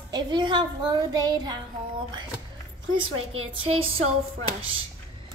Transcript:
If you have lemonade at home, please make it. It tastes so fresh.